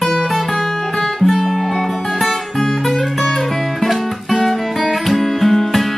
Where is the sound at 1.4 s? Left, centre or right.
Centre.